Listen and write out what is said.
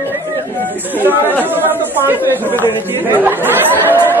तो 501 रुपये देने चाहिए थे।